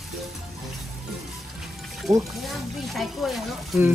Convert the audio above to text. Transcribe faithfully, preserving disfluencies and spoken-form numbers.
โอ้ วิ่งใส่กล้วยแล้ว